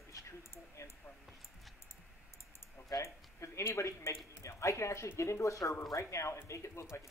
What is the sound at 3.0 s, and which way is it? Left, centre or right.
A woman's voice, left.